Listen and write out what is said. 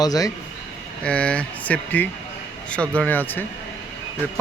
যায়, সেফটি সব ধরনের আছে।